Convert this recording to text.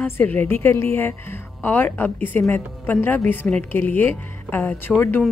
से रेडी कर ली है और अब इसे मैं 15-20 मिनट के लिए छोड़ दूँगी।